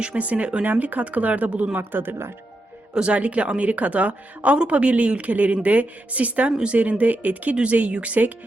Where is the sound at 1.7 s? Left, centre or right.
Right.